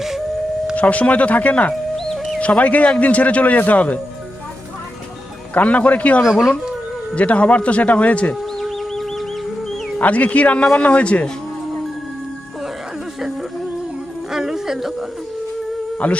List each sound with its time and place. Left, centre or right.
0.8 s speech: left
2.0 s music: centre
2.4 s speech: left
5.5 s speech: left
6.2 s speech: centre
7.2 s speech: left
8.6 s music: centre
10.0 s speech: left
14.3 s music: centre
16.0 s speech: left